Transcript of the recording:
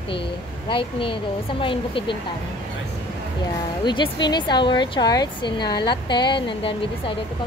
Right near somewhere in Bukit Bintang. Yeah, we just finished our charts in Lot 10 and then we decided to come.